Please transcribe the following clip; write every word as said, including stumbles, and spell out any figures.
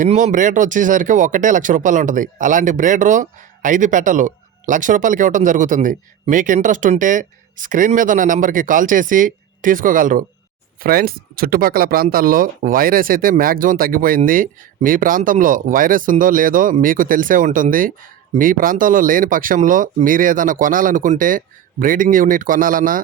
Minimum breeder వచ్చేసరికి ఒకటే లక్ష రూపాయలు ఉంటుంది. అలాంటి బ్రేడరు ఐదు పెట్టలు లక్ష రూపాయలకి ఇవ్వటం జరుగుతుంది. మీకు ఇంట్రెస్ట్ ఉంటే స్క్రీన్ మీద నా నెంబర్కి కాల్ చేసి తీసుకోగలరు. ఫ్రెండ్స్, చుట్టుపక్కల ప్రాంతాల్లో వైరస్ అయితే మ్యాక్సిమం తగ్గిపోయింది. మీ ప్రాంతంలో వైరస్ ఉందో లేదో మీకు తెలిసే ఉంటుంది. మీ ప్రాంతంలో లేని పక్షంలో మీరు ఏదైనా కొనాలనుకుంటే, బ్రీడింగ్ యూనిట్ కొనాలన్నా.